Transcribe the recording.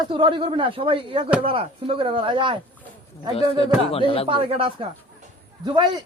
তুই ররি করবি না, সবাই ইয়া করে দাঁড়া, সুন্দর করে দাঁড়া, আয় আয়, একদম 2 ঘন্টা লাগবে। দেখি পারে কেটে আজকা জুবাই।